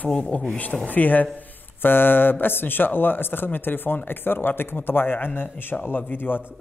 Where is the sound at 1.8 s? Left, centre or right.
Left.